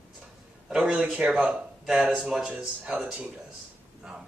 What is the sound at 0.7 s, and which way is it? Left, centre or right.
Speech, centre.